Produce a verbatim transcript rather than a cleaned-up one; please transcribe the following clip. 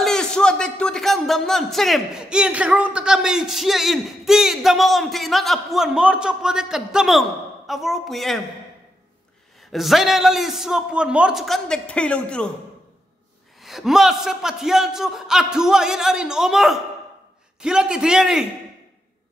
Isua dek tu te kan dam nan chengem in thlrung taka mei chia in ti dama om te nan apuan mor chop de ka damang avro pui em zaina lali Isua puan mor chu kan dek theilo tiro ma se Pathian chu athua in arin oma thila ti theri.